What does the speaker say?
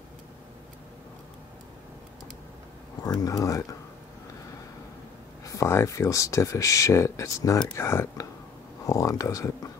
Or not. 5 feels stiff as shit. It's not got... Hold on, does it?